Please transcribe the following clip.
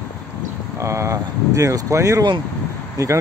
День распланирован. Не